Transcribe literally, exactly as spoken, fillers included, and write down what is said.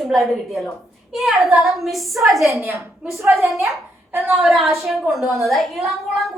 സിമ്പിളായിട്ട് കിട്ടിയല്ലോ. ഇനി അടുത്താണ് മിശ്രജന്യം. മിശ്രജന്യം എന്ന ഒരു ആശയം കൊണ്ടുവന്നത് ഇളംകുളം.